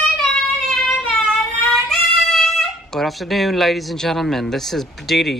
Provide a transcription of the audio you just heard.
Good afternoon, ladies and gentlemen. This is Dee Dee,